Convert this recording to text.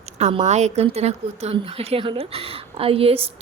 ಅಮಾಯಕನ ಥರ ಕೂತವ್ನು ನೋಡಿ ಅವನು. ಎಷ್ಟು.